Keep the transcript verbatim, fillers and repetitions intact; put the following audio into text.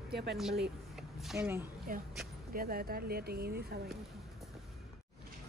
Dia pengen beli. Ini. Ya, dia tadi tadi lihat yang ini sama yang itu.